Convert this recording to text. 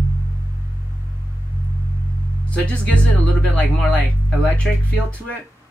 So it just gives it a little bit like more like electric feel to it.